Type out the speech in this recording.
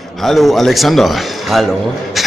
Hallo Alexander. Hallo.